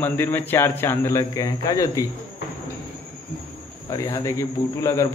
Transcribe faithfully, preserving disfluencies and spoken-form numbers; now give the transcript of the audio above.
मंदिर में चार चांद लग गए हैं का ज्योति। और यहाँ देखिए बूटू अगर।